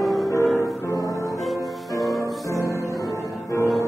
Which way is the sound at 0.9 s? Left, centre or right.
Left.